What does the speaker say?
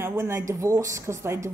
When they divorced, because they